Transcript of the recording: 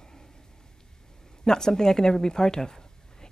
Not something I can ever be part of.